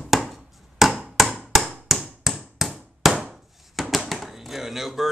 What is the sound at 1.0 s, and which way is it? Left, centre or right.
Chop, centre.